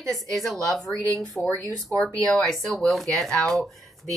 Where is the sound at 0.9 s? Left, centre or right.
Right.